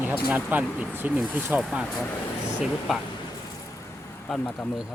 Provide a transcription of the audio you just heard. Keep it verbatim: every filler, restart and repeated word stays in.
นี่ครับงานปั้นอีกชิ้นหนึ่งที่ชอบมากครับศิลปะ ปั้นมากับมือครับ